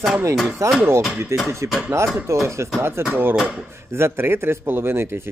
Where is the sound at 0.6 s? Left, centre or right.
Right.